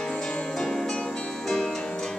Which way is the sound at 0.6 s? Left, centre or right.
Centre.